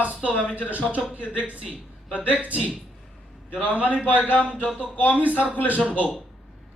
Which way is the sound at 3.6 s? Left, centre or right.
Right.